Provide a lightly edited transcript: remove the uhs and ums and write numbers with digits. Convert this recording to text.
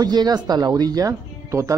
Llega hasta la orilla total.